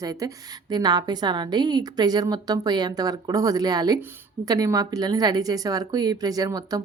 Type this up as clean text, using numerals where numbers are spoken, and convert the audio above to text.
అయితే దీన్ని ఆపేసానండి. ఈ ప్రెషర్ మొత్తం పోయేంత వరకు కూడా వదిలేయాలి. ఇంకా నేను మా పిల్లల్ని రెడీ చేసే వరకు ఈ ప్రెషర్ మొత్తం.